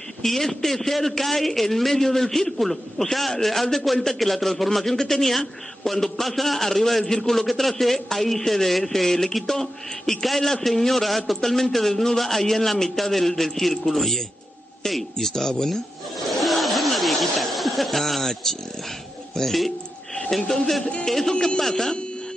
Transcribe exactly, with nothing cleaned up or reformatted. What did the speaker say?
Y este ser cae en medio del círculo. O sea, haz de cuenta que la transformación que tenía, cuando pasa arriba del círculo que tracé, ahí se, de, se le quitó y cae la señora totalmente desnuda ahí en la mitad del, del círculo. Oye. Sí. ¿Y estaba buena? No, es una viejita. Ah, chinga. Bueno. Sí. Entonces, eso que pasa,